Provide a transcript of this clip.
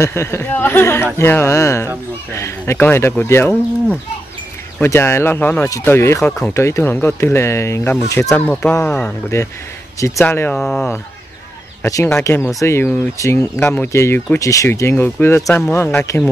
Nhớ à. Con này ta của tiêu. Một chài lo lo nó chỉ tao yếu khó khổng cho ít thôi nó có tư lệ ngam một chế trăm một ba của tiêu chỉ cha le à. À chính ngã kia một số yêu chính ngã một chế yêu cũng chỉ sử dụng người cũng trăm mua ngã kia.